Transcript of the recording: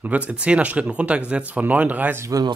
Dann wird es in 10er Schritten runtergesetzt. Von 39 würden wir auf